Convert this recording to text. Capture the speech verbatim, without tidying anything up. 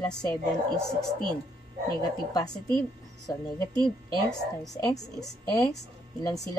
Plus seven is sixteen. Negative, positive. So, negative x times x is x. Ilan sila?